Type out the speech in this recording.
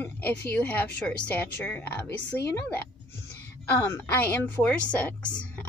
If you have short stature, obviously you know that. I am 4'6".